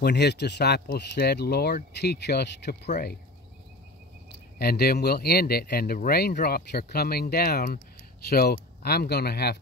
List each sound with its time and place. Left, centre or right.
0.0 s speech: left
4.6 s speech: left